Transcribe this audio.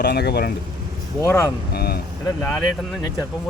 എന്നൊക്കെ പറയുന്നുണ്ട്. ബോറാന്ന്. ആ. എടാ, ലാലേട്ടനെ ഞാൻ ചെറുപ്പം.